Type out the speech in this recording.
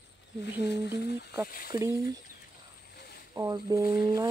भिंडी, ककड़ी और बैंगन।